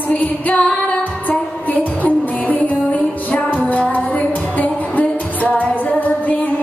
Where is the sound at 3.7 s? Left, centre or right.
Left.